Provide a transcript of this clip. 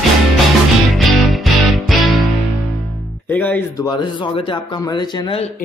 Hey guys, दोबारा से स्वागत है आपका हमारे चैनल।